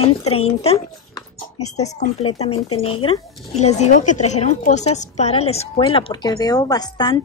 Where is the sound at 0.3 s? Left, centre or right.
Left.